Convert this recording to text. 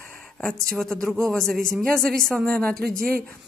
от чего-то другого зависим. Я зависела, наверное, от людей.